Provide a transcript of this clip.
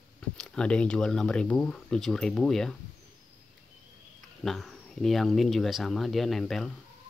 Ada yang jual 6.000, 7.000 ya. Nah, ini yang min juga sama, dia nempel.